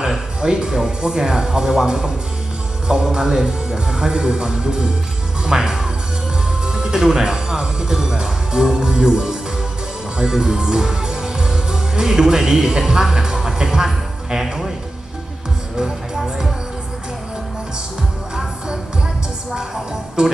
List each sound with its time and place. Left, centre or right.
0.1 s speech: centre
14.3 s speech: centre
15.8 s music: centre
19.5 s speech: centre